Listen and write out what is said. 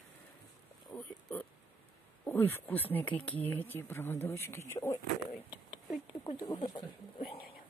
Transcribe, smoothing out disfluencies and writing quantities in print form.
Ой, ой, ой, вкусные какие эти проводочки. Ой, ой, ой, ой, куда?